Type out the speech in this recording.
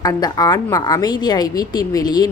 அந்த ஆன்மா அமைதியாய் வீட்டின் வெளியே.